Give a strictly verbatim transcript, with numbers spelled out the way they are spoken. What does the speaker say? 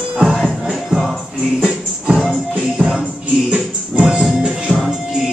I like coffee, donkey, donkey, what's in the trunky?